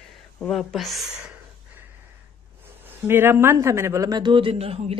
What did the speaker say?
वापस। मेरा मन था, मैंने बोला मैं 2 दिन रहूंगी।